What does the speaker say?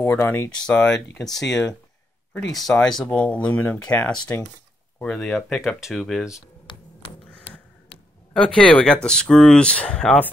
Board on each side. You can see a pretty sizable aluminum casting where the pickup tube is. Okay, we got the screws off.